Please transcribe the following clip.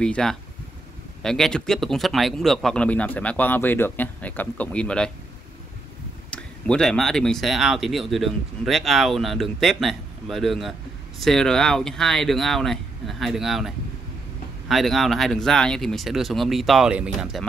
Ra. Đấy, nghe trực tiếp từ công suất máy cũng được, hoặc là mình làm giải mã qua AV được nhé. Đấy, cắm cổng in vào đây. Muốn giải mã thì mình sẽ out tín hiệu từ đường rec out là đường tape này và đường CR out nhé. Hai đường out này là hai đường out này, hai đường out là hai đường ra nhé, thì mình sẽ đưa xuống âm ly to để mình làm giải mã.